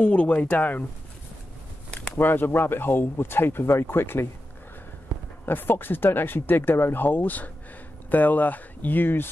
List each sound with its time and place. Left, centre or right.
0.0 s speech: left
2.1 s speech: left
5.4 s speech: left